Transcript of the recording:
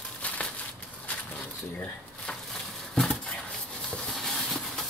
Let's see here.